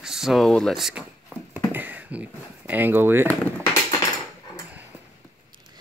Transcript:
So let's angle it.